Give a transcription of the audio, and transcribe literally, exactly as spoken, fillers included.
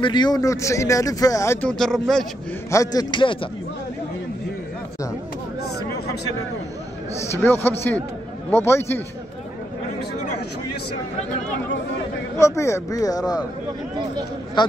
مليون وتسعين ألف عدود الرماش هاد الثلاثة. ستمية وخمسين. ستمية وخمسين ما بغيتيش. أنا نزيدو واحد شوية الساعة. وبيع بيع راه.